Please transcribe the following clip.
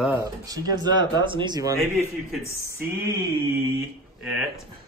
Up. She gives up. That was an easy one. Maybe if you could see it.